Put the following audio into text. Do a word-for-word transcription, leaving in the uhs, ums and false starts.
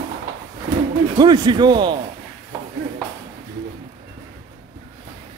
그렇지, 좋아.